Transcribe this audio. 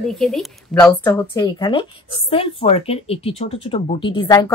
দেখিয়ে দিই, ব্লাউজটা হচ্ছে এখানে সেলফ ওয়ার্কের একটি ছোট ছোট বুটি ডিজাইন।